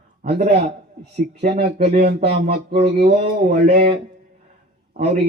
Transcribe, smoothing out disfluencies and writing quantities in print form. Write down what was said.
ಅಂದ್ರೆ ಶಿಕ್ಷಣ ಕಲಿಯುವಂಥ ಮಕ್ಕಳಿಗೂ ಒಳ್ಳೆ ಅವರಿಗೆ.